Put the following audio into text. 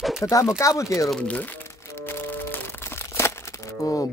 자, 다 한번 까볼게요, 여러분들.